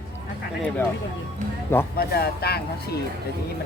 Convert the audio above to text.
ก็เลยแบบ เหรอ ว่าจะจ้างเขาฉีดแต่ทีนี้มัน